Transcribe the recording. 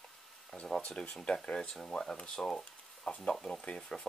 as I've had to do some decorating and whatever, so I've not been up here for a